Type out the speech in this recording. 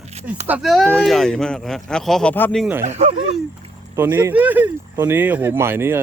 ไอ้สัตว์เอ้ย ตัวใหญ่มากฮะอ่ะขอภาพนิ่งหน่อยฮะ ตัวนี้โอ้โหหมายนี้